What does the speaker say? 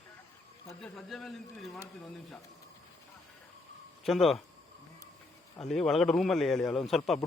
ಸಜ್ಜೆ ಮೇಲೆ ನಿಂತಿದ್ದೀನಿ, ಮಾಡ್ತೀನಿ ಒಂದು ನಿಮಿಷ. ಚಂದು, ಅಲ್ಲಿ ಒಳಗಡೆ ರೂಮಲ್ಲಿ ಹೇಳಿ, ಅಲ್ಲಿ ಒಂದು ಸ್ವಲ್ಪ.